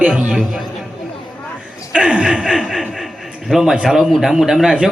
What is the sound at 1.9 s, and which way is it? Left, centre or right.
Speech, centre.